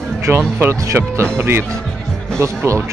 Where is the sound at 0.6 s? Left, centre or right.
Right.